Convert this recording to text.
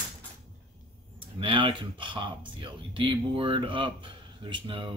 Now I can pop the LED board up. There's no